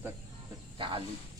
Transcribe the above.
Kali.